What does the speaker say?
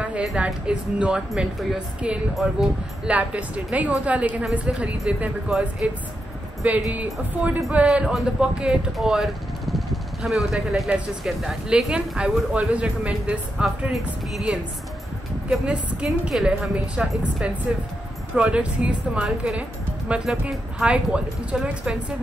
है that is not meant for your skin और वो लैब टेस्टेड नहीं होता, लेकिन हम इसलिए ख़रीद लेते हैं because it's very affordable on the pocket और हमें होता है कि like let's just get that. लेकिन I would always recommend this after experience कि अपने स्किन के लिए हमेशा एक्सपेंसिव प्रोडक्ट्स ही इस्तेमाल करें, मतलब कि हाई क्वालिटी, चलो एक्सपेंसिव।